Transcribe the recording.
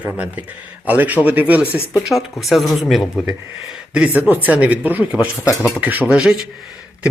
Фрагментик. Але якщо ви дивилися спочатку, все зрозуміло буде. Дивіться, ну це не від буржуйки, бачите, так воно поки що лежить.